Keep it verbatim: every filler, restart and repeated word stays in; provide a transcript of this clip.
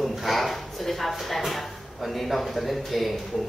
หนุ่มครับ สวัสดีครับสแตมครับ วันนี้เราจะเล่นเพลงภูมิ